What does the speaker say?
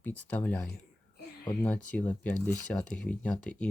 Підставляю 1,5 відняти.